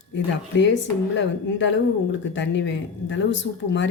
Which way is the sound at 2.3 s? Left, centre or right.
Left.